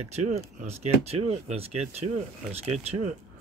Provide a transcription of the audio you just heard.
Get to it. Let's get to it. Let's get to it. Let's get to it.